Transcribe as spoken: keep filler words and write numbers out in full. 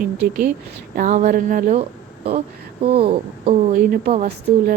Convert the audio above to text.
ఇంటికి ఆవరణలో ఓ ఇనుప వస్తువులు.